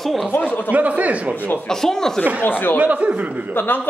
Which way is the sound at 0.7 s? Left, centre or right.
Right.